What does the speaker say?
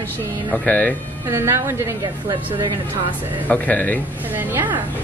Machine. Okay. And then that one didn't get flipped, so they're going to toss it. Okay. And then, yeah.